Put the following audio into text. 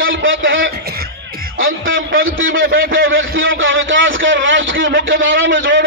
संकल्पबद्ध है। अंतिम पंक्ति में बैठे व्यक्तियों का विकास कर राष्ट्र की मुख्यधारा में जोड़।